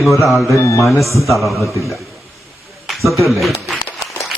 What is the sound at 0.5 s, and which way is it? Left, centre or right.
Mantra, left.